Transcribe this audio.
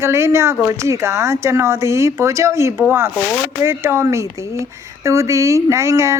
ကလေးများကိုကြည့်ကာ ကျွန်တော်သည် ဗိုလ်ချုပ်၏ဘဝကို တွေးတောမိသည်။ သူသည် နိုင်ငံ